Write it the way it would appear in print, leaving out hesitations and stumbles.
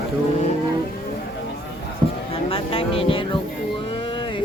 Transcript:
ธุ หันมาทางนี้แน่หลวงปู่เอ้ย